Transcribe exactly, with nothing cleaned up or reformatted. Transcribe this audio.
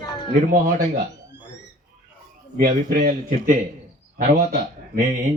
నిర్మోహటంగా మీ అభిప్రాయాలు చెప్తే తర్వాత మేము ఏం.